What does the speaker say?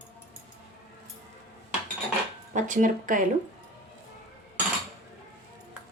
పచ్చిమిరపకాయలు.